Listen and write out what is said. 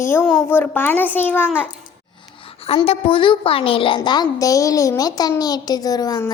ஒவ்வொரு பானை செய்வாங்க. அந்த புது பானையில் தான் டெய்லியுமே தண்ணி எடுத்துட்டு வருவாங்க.